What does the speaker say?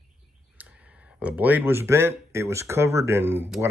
The blade was bent. It was covered in what